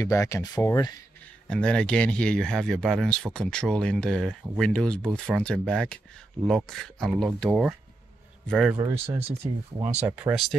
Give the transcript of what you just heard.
Back and forward. And then again here you have your buttons for controlling the windows, both front and back, lock, unlock door. Very, very sensitive. Once I pressed it.